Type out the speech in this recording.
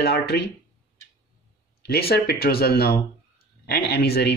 Artery, lesser petrosal nerve, and emissary